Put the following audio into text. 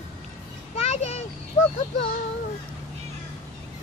Daddy, walkable.